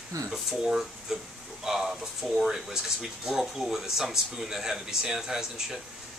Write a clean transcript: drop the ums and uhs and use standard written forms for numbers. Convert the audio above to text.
Before it was, because we whirlpool with some spoon that had to be sanitized and shit.